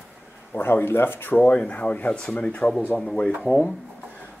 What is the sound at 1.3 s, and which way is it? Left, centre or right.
Speech, left.